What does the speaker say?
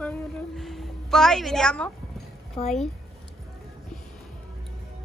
Poi vediamo. Poi.